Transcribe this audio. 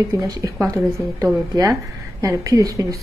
Günəş ekvatorda zenitdə olur deyə, yəni plus minus.